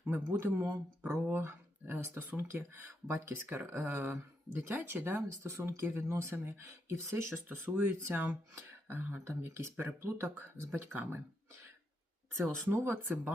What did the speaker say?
Ми будемо про стосунки батьківське, дитячі, да, стосунки, відносини і все, що стосується там якісь переплуток з батьками. Це основа, це база.